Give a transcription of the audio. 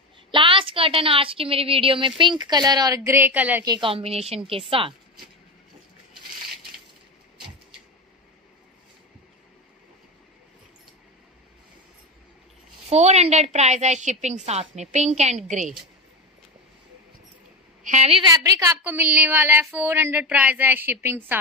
Last curtain आज की मेरी वीडियो में पिंक कलर और ग्रे कलर के कॉम्बिनेशन के साथ। 400 प्राइस है, शिपिंग साथ में। Pink and grey heavy fabric आपको मिलने वाला है। 400 प्राइस है, शिपिंग साथ।